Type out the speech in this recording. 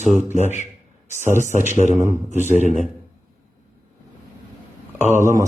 Söğütler sarı saçlarının üzerine. Ağlama.